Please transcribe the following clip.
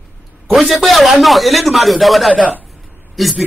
Kò ń ṣe pé àwa náà Elédùmarè ò dá wa dáadáa. It's.